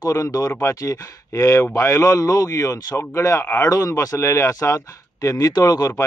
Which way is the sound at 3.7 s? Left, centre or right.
Left.